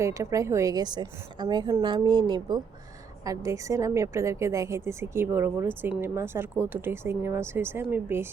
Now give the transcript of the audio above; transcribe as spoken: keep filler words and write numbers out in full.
এটা প্রায় হয়ে গেছে, আমি এখন নামিয়ে নেব। আর দেখছেন আমি আপনাদেরকে দেখাইতেছি কি বড় বড় চিংড়ি মাছ আর কতটি চিংড়ি মাছ হয়েছে। আমি বেশি।